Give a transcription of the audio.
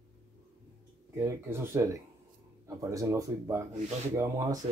¿Qué sucede? Aparecen los feedback. Entonces, ¿qué vamos a hacer?